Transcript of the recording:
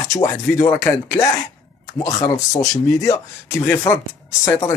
لاحظتوا واحد الفيديو راه كان تلاح مؤخرا في السوشيال ميديا، كيبغي يفرض السيطرة.